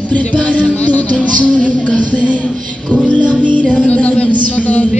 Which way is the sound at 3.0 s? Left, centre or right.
Left.